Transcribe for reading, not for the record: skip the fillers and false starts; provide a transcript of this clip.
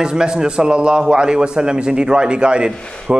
His Messenger sallallahu alaihi wasallam is indeed rightly guided.